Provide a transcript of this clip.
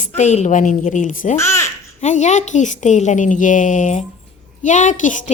ಇಷ್ಟ ಇಲ್ವಾ ನಿನಗೆ ರೀಲ್ಸ್? ಯಾಕೆ ಇಷ್ಟ ಇಲ್ಲ ನಿನಗೆ? ಯಾಕೆ ಇಷ್ಟ?